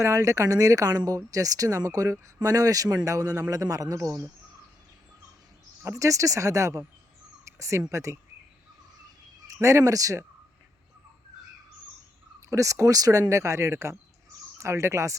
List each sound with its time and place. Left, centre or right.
0.0 s speech: right
6.0 s speech: right
9.5 s speech: right
12.5 s speech: right